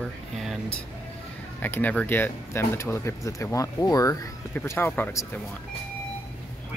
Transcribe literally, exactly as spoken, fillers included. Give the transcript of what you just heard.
And I can never get them the toilet paper that they want or the paper towel products that they want.